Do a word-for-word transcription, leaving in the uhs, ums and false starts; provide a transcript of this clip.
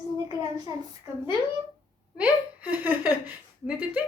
Şimdi krem şanti sıkabilir miyim? Ne? Ne dedin?